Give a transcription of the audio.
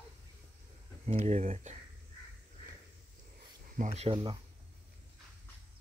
ये देख माशाल्लाह।